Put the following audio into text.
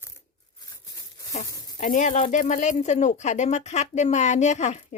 ค่ะ อันเนี้ยเราได้มาเล่นสนุกค่ะ ได้มาคัดได้มาเนี่ยค่ะ